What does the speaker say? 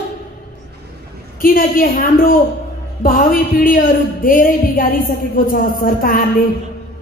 किनकि हाम्रो भावी पिँढीहरू धेरै बिगारिसकेको छ सरकारले।